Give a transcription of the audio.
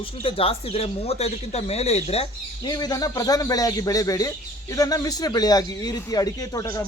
ಉಷ್ಣತೆ ಜಾಸ್ತಿ ಇದ್ದರೆ, 35ಕ್ಕಿಂತ ಮೇಲೆ ಇದ್ದರೆ ನೀವು ಇದನ್ನು ಪ್ರಧಾನ ಬೆಳೆಯಾಗಿ ಬೆಳೆಯಬೇಡಿ. ಇದನ್ನು ಮಿಶ್ರ ಬೆಳೆಯಾಗಿ ಈ ರೀತಿ ಅಡಿಕೆ ತೋಟಗಳ.